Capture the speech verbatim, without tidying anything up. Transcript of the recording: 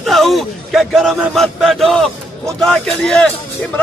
हूँ कि घरों में मत बैठो, खुदा के लिए।